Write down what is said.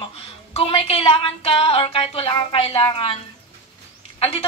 Kung may kailangan ka or kahit wala kang kailangan, andito.